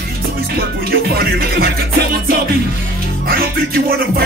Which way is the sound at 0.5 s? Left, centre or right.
Right.